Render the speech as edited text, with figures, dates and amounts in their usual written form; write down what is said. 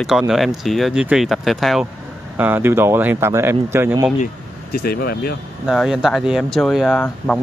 Còn nữa em chỉ duy trì tập thể thao điều độ là hiện tại là em chơi những môn gì? Chia sẻ với bạn biết không? Hiện tại thì em chơi bóng.